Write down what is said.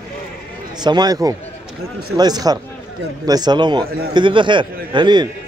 السلام عليكم. الله يسخر، الله يسهل الأمور. كيف بخير؟ هانيين.